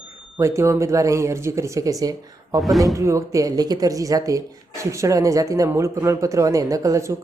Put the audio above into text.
હોય તેવા ઉમેદવાર અહીં અરજી કરી શકે છે. ઓપન ઇન્ટરવ્યૂ વખતે લેખિત અરજી સાથે શિક્ષણ અને જાતિના મૂળ પ્રમાણપત્રો અને નકલ અચૂક.